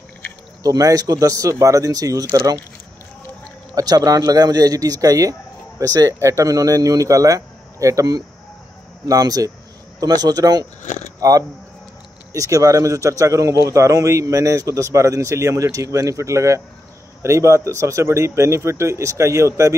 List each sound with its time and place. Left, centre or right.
0.7 s speech: right
3.7 s a man's voice: right